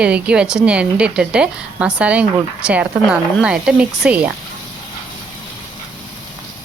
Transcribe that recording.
കഴുകി വെച്ച ഞണ്ടിട്ടിട്ട് മസാലയും ചേർത്ത് നന്നായിട്ട് മിക്സ് ചെയ്യാം.